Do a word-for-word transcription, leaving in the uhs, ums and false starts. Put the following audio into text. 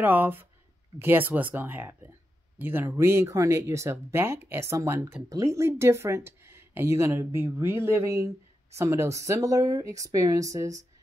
Off, guess what's gonna happen? You're gonna reincarnate yourself back as someone completely different, and you're gonna be reliving some of those similar experiences.